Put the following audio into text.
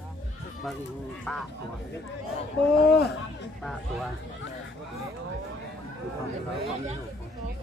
Bơ̆ng pă tua. Pă tua.